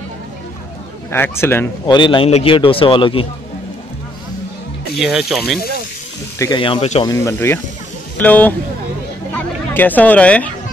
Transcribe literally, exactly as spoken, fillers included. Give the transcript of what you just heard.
Excellent. और ये line लगी है डोसे वालों की। ये है चाउमीन, ठीक है, यहाँ पे चाउमीन बन रही है। हेलो, कैसा हो रहा है?